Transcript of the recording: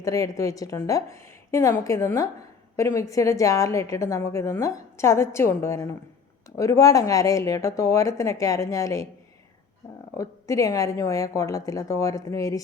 ഇത്രയും എടുത്ത് വെച്ചിട്ടുണ്ട്. ഇനി നമുക്കിതൊന്ന് ഒരു മിക്സിയുടെ ജാറിലിട്ടിട്ട് നമുക്കിതൊന്ന് ചതച്ച് കൊണ്ടുവരണം. ഒരുപാടങ്ങ് അരയില്ല കേട്ടോ, തോരത്തിനൊക്കെ അരഞ്ഞാലേ ഒത്തിരി അങ്ങ് അരഞ്ഞു പോയാൽ കൊള്ളത്തില്ല, തോരത്തിനും.